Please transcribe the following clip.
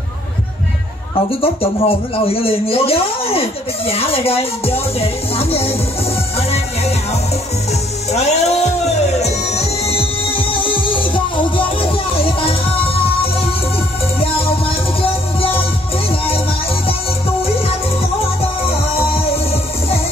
Còn cái cốt trộn hồn nó lòi ra liền rồi. Vô. Giả này coi, vô chị. Làm gì? Ở đây giả gạo. Trời ơi. Gạo giá dài tay, gạo mang trên vai, cái ngày mai đây túi anh có đời.